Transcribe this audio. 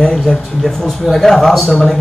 Ele foi um dos primeiros a gravar o samba, né?